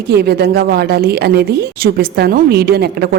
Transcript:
ఏ విధంగా వాడాలి అనేది చూపిస్తాను. వీడియోని ఎక్కడ కూడా